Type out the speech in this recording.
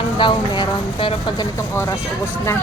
Daw meron, pero pag ganitong oras, ubos na.